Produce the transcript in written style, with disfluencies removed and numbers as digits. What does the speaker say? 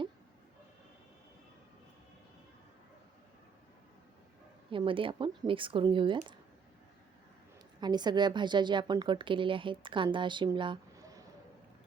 यामध्ये आपण मिक्स करून घेऊयात. आणि सगळ्या भाज्या ज्या आपण कट केलेल्या आहेत, कांदा, शिमला.